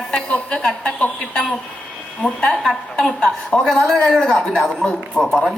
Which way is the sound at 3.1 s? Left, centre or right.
Centre.